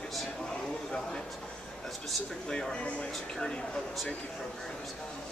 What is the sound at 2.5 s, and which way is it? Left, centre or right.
Speech, centre.